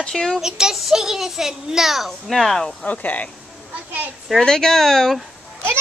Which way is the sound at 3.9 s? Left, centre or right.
Right.